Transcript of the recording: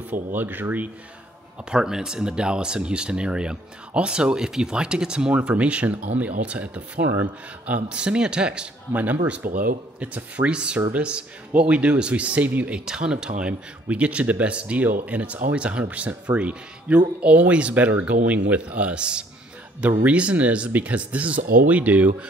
Luxury apartments in the Dallas and Houston area. Also, if you'd like to get some more information on the Alta at the Farm, send me a text. My number is below. It's a free service. What we do is we save you a ton of time. We get you the best deal, and it's always 100% free. You're always better going with us. The reason is because this is all we do.